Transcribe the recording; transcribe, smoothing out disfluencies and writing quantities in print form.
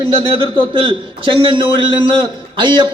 നേതൃത്വത്തിൽ ചെങ്ങന്നൂരിൽ നിന്ന് അയ്യപ്പ.